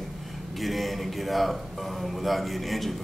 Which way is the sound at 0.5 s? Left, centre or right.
Centre.